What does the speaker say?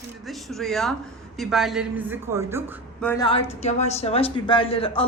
Şimdi de şuraya biberlerimizi koyduk. Böyle artık yavaş yavaş biberleri